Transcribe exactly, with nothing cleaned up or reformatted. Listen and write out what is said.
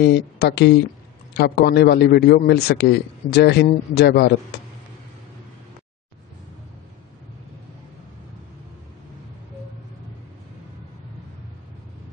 ताकि आपको आने वाली वीडियो मिल सके। जय हिंद, जय भारत।